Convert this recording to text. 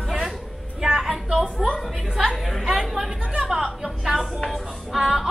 Here. Yeah, and tofu, beancurd. And when we talking about Yong Tau Fu,